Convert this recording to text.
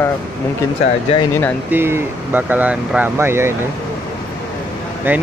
Mungkin saja ini nanti bakalan ramai ya ini. Nah, ini.